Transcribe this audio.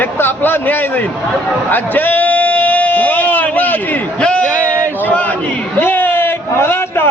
एक तर आपला न्याय जाईल. आज जय शिवाजी, जय शिवाजी, जय मराठा.